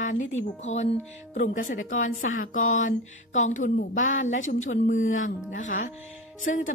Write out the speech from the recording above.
นิติบุคคล กลุ่มเกษตรกรสหกรณ์กองทุนหมู่บ้านและชุมชนเมืองนะคะ ซึ่งจะ